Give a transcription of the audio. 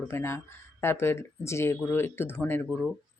না। তারপরে জিরে গুঁড়ো, একটু ধনের গুঁড়ো।